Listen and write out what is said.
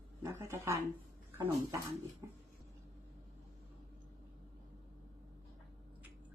แล้วก็จะทานขนมตามอีกนะ